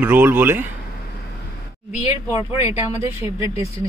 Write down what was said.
Role বলে। বিয়ের পরপর এটা আমাদের ফেভারিট ডেস্টিনেশন।